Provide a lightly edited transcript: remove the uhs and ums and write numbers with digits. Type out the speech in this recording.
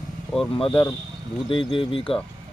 और मदर भूदेवी देवी का।